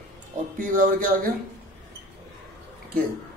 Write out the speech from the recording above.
और P बराबर क्या आ गया, K।